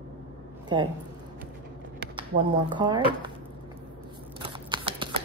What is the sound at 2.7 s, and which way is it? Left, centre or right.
Speech, centre.